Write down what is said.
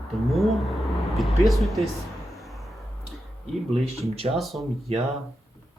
Тому підписуйтесь, і ближчим часом я.